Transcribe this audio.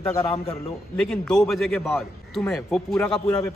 तक आराम कर लो, लेकिन 2 बजे के बाद तुम्हें वो पूरा का पूरा पेपर।